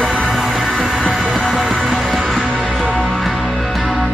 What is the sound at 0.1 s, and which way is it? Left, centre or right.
Music, centre.